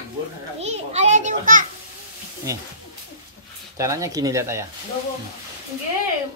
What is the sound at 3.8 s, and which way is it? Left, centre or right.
Speech, centre.